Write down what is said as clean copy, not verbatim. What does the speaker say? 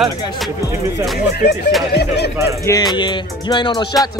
If it's at 150 shot, he's over 5. Yeah. You ain't on no shot tonight.